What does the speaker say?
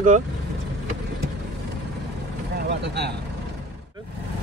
Go.